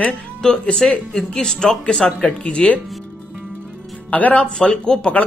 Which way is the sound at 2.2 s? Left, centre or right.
Left.